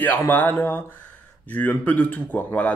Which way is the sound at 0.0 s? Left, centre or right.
Left.